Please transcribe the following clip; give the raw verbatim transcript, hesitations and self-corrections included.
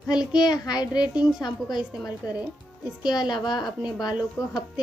हल्के hydrating shampoo का इस्तेमाल करें। इसके अलावा अपने बालों को हफ्ते।